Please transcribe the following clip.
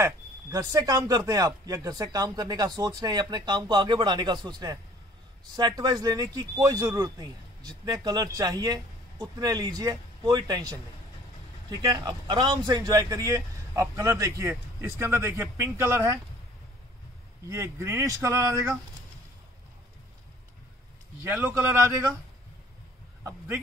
घर से काम करते हैं आप, या घर से काम करने का सोच रहे हैं, या अपने काम को आगे बढ़ाने का सोच रहे हैं, सेट वाइज लेने की कोई जरूरत नहीं है। जितने कलर चाहिए उतने लीजिए, कोई टेंशन नहीं, ठीक है। अब आराम से एंजॉय करिए। आप कलर देखिए, इसके अंदर देखिए पिंक कलर है, ये ग्रीनिश कलर आ जाएगा, येलो कलर आ जाएगा। अब देखिए।